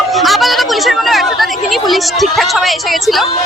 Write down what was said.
আপাতত পুলিশের কোনো ব্যর্থতা দেখিনি, পুলিশ ঠিকঠাক সবাই এসে গেছিল।